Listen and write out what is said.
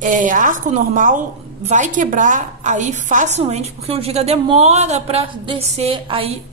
Arco normal vai quebrar aí facilmente, porque o Giga demora pra descer aí.